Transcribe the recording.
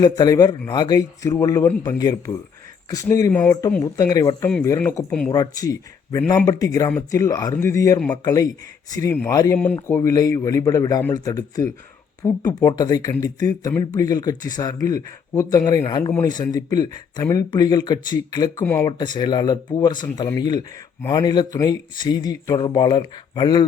தலைவர் நாகை திருவள்ளுவன் பங்கேற்பு. கிருஷ்ணகிரி மாவட்டம் ஊத்தங்கரை வட்டம் வீரணகுப்பம் ஊராட்சி வெண்ணாம்பட்டி கிராமத்தில் அருந்ததியர் மக்களை ஸ்ரீ மாரியம்மன் கோவிலை வழிபட விடாமல் தடுத்து பூட்டு போட்டதை கண்டித்து தமிழ் புலிகள் கட்சி சார்பில் ஊத்தங்கரை 4 முனை சந்திப்பில் தமிழ் புலிகள் கட்சி கிழக்கு மாவட்ட செயலாளர் பூவரசன் தலைமையில் மாநில துணை செய்தி தொடர்பாளர் வள்ளல்.